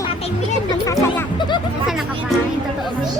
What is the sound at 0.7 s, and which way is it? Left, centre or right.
Speech, centre.